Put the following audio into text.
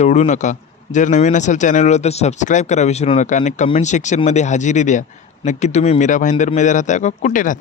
सोडू नका. जर नवीन असेल चॅनलवर तर सबस्क्राईब करा विसरू नका आणि कमेंट सेक्शनमध्ये हजेरी द्या. नक्की तुम्ही मीरा भाईंदरमध्ये राहता का कुठे राहता?